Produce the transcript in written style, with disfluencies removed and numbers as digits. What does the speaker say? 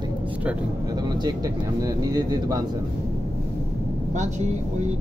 Starting. এটা তো কোনো চেক টেক নেই, আপনি নিজে যেহেতু বানছেন। বানছি ওই।